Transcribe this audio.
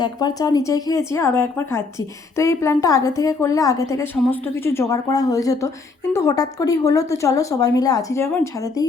একবার চা নিচেই খেয়েছি, আরও একবার খাচ্ছি। তো এই প্ল্যানটা আগে থেকে করলে আগে থেকে সমস্ত কিছু জোগাড় করা হয়ে যেত, কিন্তু হঠাৎ করেই হলো। তো চলো সবাই মিলে আছি যখন ছাদেতেই।